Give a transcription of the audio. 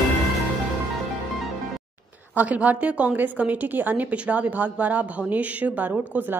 Akhil Bharatiya Congress committee की अन्य पिछड़ा विभाग द्वारा भवनेश बारोट को जिला